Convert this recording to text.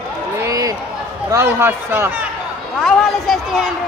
Niin, rauhassa. Rauhallisesti, Henry.